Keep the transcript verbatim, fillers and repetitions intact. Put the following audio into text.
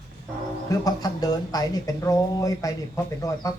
คือพอท่านเดินไปนี่เป็นรอยไปนี่พอเป็นรอยปั๊บ